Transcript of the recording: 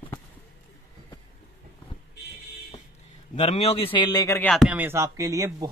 गर्मियों की सेल लेकर के आते हैं हमेशा आपके लिए।